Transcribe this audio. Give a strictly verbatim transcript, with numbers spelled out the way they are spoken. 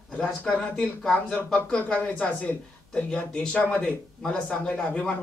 राजकारणातील काम जर पक्क करायचं असेल तर या देशामध्ये मला सांगायला अभिमान.